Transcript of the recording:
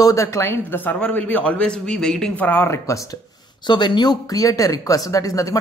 So the client, the server will be always be waiting for our request. So when you create a request, that is nothing but